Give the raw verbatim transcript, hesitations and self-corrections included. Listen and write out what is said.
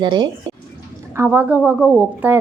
ಆವಾಗವಾಗ ಹೋಗ್ತಾ.